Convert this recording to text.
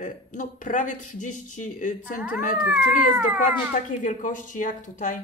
No prawie 30 cm, czyli jest dokładnie takiej wielkości jak tutaj.